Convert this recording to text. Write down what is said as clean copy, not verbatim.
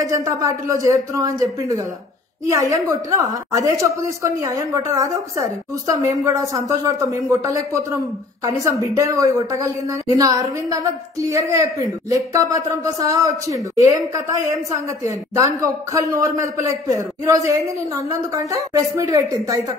జనతా పార్టీలో చేరుతున్నావు అని చెప్పిండు కదా. నీ అయ్యని కొట్టినావా? అదే చెప్పు తీసుకొని నీ అయ్యని కొట్టరాదే ఒకసారి చూస్తాం, మేము కూడా సంతోషపడతాం, మేము కొట్టలేకపోతున్నాం, కనీసం బిడ్డను పోయి కొట్టగలిగిందని. నిన్న అరవింద్ అన్న క్లియర్ గా చెప్పిండు, లెక్క పత్రంతో సహా వచ్చిండు, ఏం కథ ఏం సంగతి అని. దానికి ఒక్కరు నోరు మెదపలేకపోయారు. ఈ రోజు ఏంది నిన్న అన్నందుకంటే ప్రెస్ మీట్ పెట్టింది తైత.